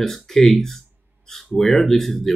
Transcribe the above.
K squared. This is the